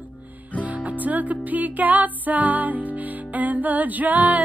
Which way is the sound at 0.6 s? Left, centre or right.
Right.